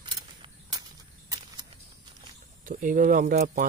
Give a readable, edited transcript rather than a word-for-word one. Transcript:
তো এইভাবে আমরা 5